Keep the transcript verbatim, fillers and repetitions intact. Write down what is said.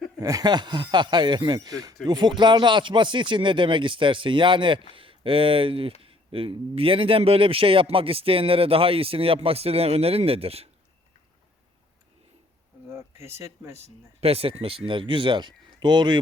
Emin. Ufuklarını açması için ne demek istersin? Yani e, e, yeniden böyle bir şey yapmak isteyenlere, daha iyisini yapmak isteyenlere önerin nedir? Pes etmesinler. Pes etmesinler. Güzel. Doğruyu.